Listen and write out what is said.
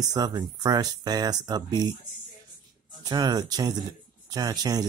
Something fresh, fast, upbeat. Trying to change.